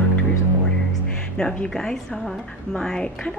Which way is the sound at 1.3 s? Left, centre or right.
Centre.